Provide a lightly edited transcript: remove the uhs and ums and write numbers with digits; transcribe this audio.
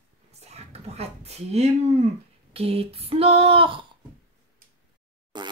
Sag mal, Tim, geht's noch?